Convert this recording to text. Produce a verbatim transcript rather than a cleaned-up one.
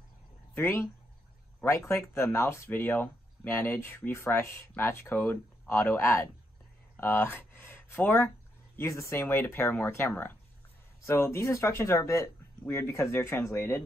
Three, right-click the mouse video, manage, refresh, match code, auto add. Uh, four, use the same way to pair more camera. So these instructions are a bit weird because they're translated.